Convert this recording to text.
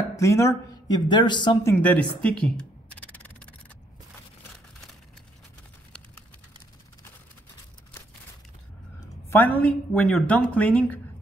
Cleaner if there's something that is sticky. Finally, when you're done cleaning,